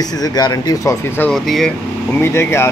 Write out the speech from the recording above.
Guarantee 100% होती है। उम्मीद है कि।